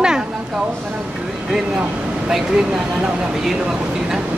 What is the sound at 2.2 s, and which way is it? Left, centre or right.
Speech, centre.